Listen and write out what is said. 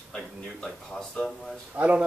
Like new, like pasta wise? I don't know.